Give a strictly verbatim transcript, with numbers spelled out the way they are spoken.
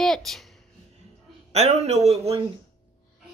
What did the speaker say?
It. I don't know what one.